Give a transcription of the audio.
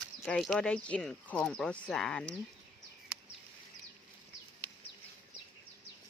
ไก่ก็ได้กลิ่นของปลอดสาร